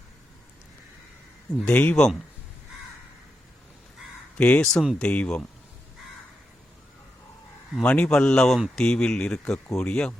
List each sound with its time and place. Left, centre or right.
1.6 s speech: centre
2.0 s speech: centre
4.4 s speech: centre
4.6 s speech: centre
4.9 s a man's voice: centre
7.8 s a man's voice: centre